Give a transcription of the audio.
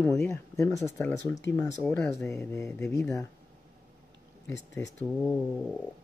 Día, es más, hasta las últimas horas de vida, estuvo.